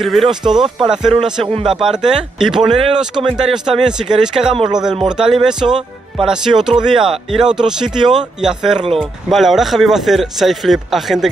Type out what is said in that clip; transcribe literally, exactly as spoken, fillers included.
Suscribiros todos para hacer una segunda parte y poner en los comentarios también si queréis que hagamos lo del mortal y beso, para así otro día ir a otro sitio y hacerlo. Vale, ahora Javi va a hacer side flip a gente.